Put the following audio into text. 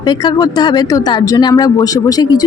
অপেক্ষা করতে হবে, তো তার জন্য আমরা বসে বসে কিছু।